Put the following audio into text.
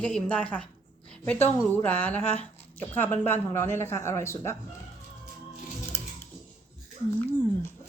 ก็อิ่มได้ค่ะ ไม่ต้องหรูหรานะคะ กับข้าวบ้านๆของเราเนี่ยแหละค่ะ อร่อยสุดแล้ว